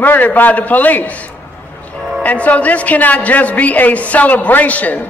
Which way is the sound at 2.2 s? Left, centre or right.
Left.